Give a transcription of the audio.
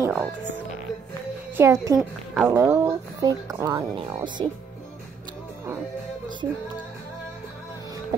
Nails. She has pink, a little thick long nails. See? See? But